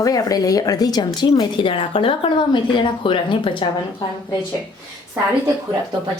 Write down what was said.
હવે આપણે લઈએ અડધી ચમચી મેથી દાણા. કડવા કડવા મેથી દાણા ખોરાકને પચાવવાનું કામ કરે છે. સારી રીતે ખોરાક તો.